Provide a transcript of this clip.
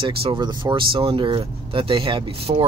Over the four-cylinder that they had before.